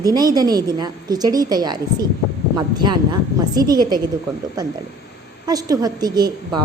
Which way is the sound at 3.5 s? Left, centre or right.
Centre.